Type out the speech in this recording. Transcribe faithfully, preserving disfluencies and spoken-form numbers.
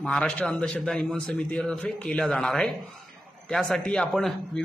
महाराष्ट्र अंधश्रद्धा निर्मूलन समितीतर्फे केला जाणार आहे. त्यासाठी आपण.